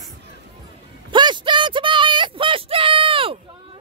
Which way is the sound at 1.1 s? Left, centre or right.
Centre.